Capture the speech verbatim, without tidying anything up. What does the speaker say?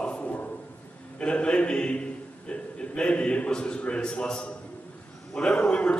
Before. And it may be, it, it may be it was his greatest lesson. Whatever we were